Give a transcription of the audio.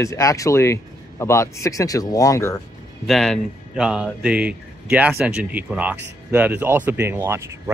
Is actually about 6 inches longer than the gas engine Equinox that is also being launched right.